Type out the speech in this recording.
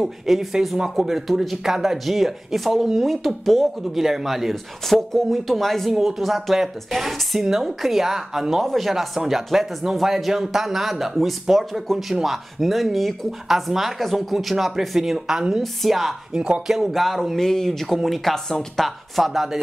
Ele fez uma cobertura de cada dia e falou muito pouco do Guilherme Malheiros, focou muito mais em outros atletas. Se não criar a nova geração de atletas, não vai adiantar nada. O esporte vai continuar nanico, as marcas vão continuar preferindo anunciar em qualquer lugar ou meio de comunicação que está fadada.